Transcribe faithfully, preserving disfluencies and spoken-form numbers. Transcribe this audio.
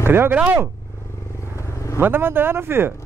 Cadê o grau? Manda mandando, filho.